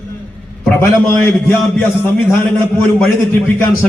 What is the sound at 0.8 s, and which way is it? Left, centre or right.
A man's voice, left.